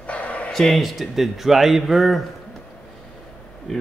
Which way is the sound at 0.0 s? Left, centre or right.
Left.